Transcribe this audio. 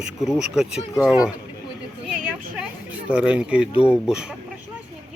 Кружка цікава. Старенький довбуш.